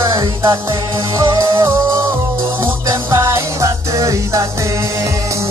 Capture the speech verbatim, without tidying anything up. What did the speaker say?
Töitä teen, oh, muuten päivä töitä teen.